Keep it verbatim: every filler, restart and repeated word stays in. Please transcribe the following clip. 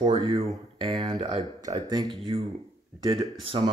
You, and I, I think you did some